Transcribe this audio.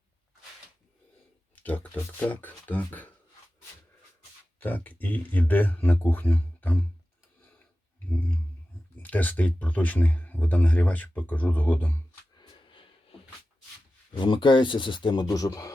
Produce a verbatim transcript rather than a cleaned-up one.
Так, так, так, так. Так, і йде на кухню. Там м, теж стоїть проточний водонагрівач, покажу згодом. Вмикається система дуже.